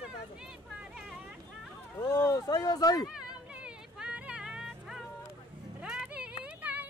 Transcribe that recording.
हो सही हो सही।